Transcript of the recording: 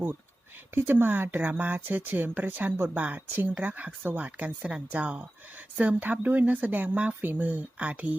บุตร ที่จะมาดราม่าเชือดเฉือนประชันบทบาทชิงรักหักสวาทกันสนั่นจอ เสริมทัพด้วยนักแสดงมากฝีมืออาทิ